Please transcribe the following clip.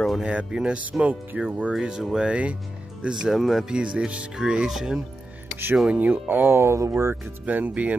Own happiness, smoke your worries away. This is MMP's Nature's Creation, showing you all the work that's been being